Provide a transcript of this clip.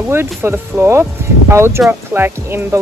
Wood for the floor. I'll drop like in below.